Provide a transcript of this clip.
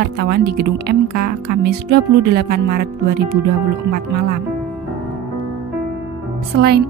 Wartawan di Gedung MK, Kamis 28 Maret 2024 malam. Selain